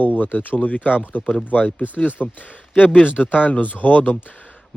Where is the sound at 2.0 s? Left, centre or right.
Left.